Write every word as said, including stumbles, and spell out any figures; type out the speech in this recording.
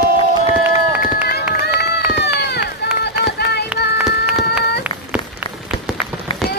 おめでとうございます。